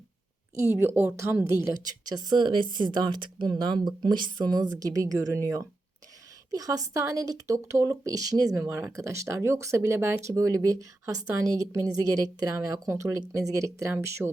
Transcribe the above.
İyi bir ortam değil açıkçası ve siz de artık bundan bıkmışsınız gibi görünüyor. Bir hastanelik, doktorluk bir işiniz mi var arkadaşlar? Yoksa bile belki böyle bir hastaneye gitmenizi gerektiren veya kontrol etmenizi gerektiren bir şey.